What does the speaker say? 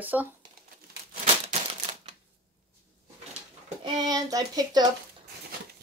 And I picked up